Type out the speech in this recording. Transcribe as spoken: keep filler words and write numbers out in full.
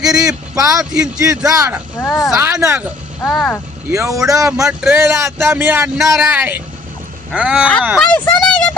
गिरी पाच इंची जाड हा. सहा नग हा. एवढं मटेरियल आता मी आणणार आहे हा. पैसा नाही.